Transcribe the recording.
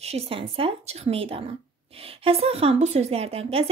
Kişisənsə, çıx meydana. Həsən xan bu sözlərdən